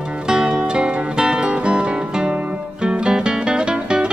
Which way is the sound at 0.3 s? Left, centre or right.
Centre.